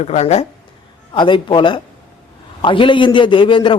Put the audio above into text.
இருக்கிறாங்க. அதை போல அகில இந்திய தேவேந்திர.